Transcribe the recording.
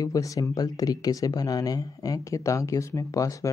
वो सिंपल तरीके से बनाने हैं कि ताकि उसमें पासवर्ड।